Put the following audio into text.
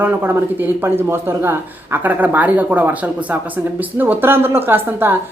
కూడా మనకి తేలికపాటి నుంచి మోస్తరుగా అక్కడక్కడ భారీగా కూడా వర్షాలు కురిసే అవకాశం కనిపిస్తుంది. ఉత్తరాంధ్రలో కాస్తంత